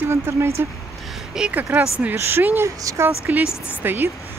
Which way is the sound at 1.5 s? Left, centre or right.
Right.